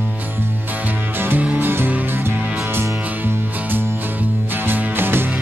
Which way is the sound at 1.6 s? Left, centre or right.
Right.